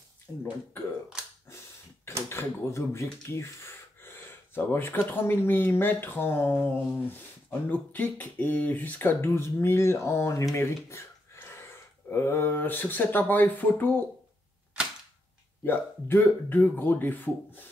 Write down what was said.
Donc, très très gros objectif. Ça va jusqu'à 3000 mm en optique et jusqu'à 12 000 en numérique. Sur cet appareil photo, il y a deux gros défauts.